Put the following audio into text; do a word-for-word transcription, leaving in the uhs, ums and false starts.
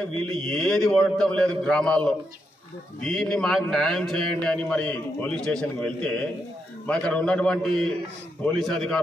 వీళ్ళు ఏది ఓడటం లేదు గ్రామాల్లో. దీన్ని మాకు న్యాయం చేయండి అని మరి పోలీస్ స్టేషన్కి వెళ్తే మా ఇక్కడ ఉన్నటువంటి పోలీస్ అధికారులు.